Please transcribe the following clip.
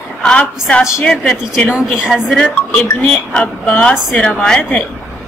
आपके साथ शेयर करती चलूँ कि हज़रत इब्ने अब्बास से रवायत है।